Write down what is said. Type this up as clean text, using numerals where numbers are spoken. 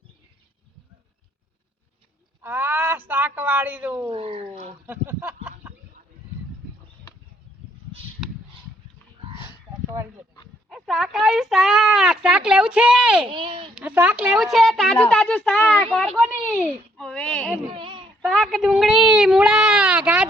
આ શાક વાળી દઉં. શાક આવ્યું, શાક. શાક લેવું છે? આ શાક લેવું છે? તાજું તાજું શાક, ઓર્ગોનિક શાક, ડુંગળી, મૂળા, ગાજર.